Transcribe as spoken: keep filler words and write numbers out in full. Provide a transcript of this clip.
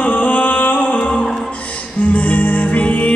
Mary.